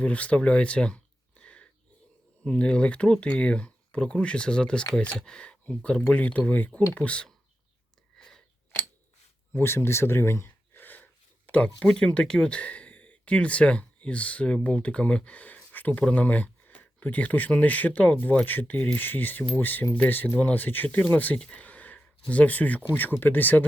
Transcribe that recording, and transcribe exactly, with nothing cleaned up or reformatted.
Вставляється електрод і прокручується, затискається. Карболітовий корпус вісімдесят гривень. Так, потім такі от кільця із болтиками штопорними. Тут їх точно не считав. два, чотири, шість, вісім, десять, дванадцять, чотирнадцять. За всю кучку п'ятдесят.